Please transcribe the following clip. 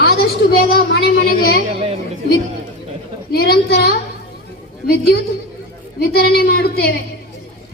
ಆದಷ್ಟು ಬೇಗ ಮನೆ ಮನೆಗೆ ನಿರಂತರ ವಿದ್ಯುತ್ ವಿತರಣೆ ಮಾಡುತ್ತೇವೆ.